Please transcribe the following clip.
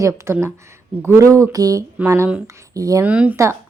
చెప్తున్నా, గురువుకి మనం ఎంత